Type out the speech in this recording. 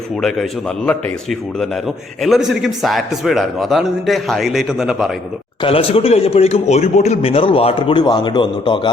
ഫുഡൊക്കെ കഴിച്ചു. നല്ല ടേസ്റ്റി ഫുഡ് തന്നെയായിരുന്നു. എല്ലാവരും ശരിക്കും സാറ്റിസ്ഫൈഡ് ആയിരുന്നു. അതാണ് ഇതിന്റെ ഹൈലൈറ്റ് എന്ന് തന്നെ പറയുന്നത്. കലാശക്കൊട്ട് കഴിഞ്ഞപ്പോഴേക്കും ഒരു ബോട്ടിൽ മിനറൽ വാട്ടർ കൂടി വാങ്ങേണ്ടി വന്നു കേട്ടോ.